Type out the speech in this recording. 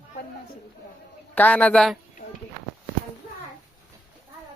काय आणायचं आहे?